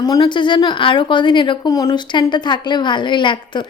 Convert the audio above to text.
মনে হচ্ছে যেন আরও কদিন এরকম অনুষ্ঠানটা থাকলে ভালোই লাগতো।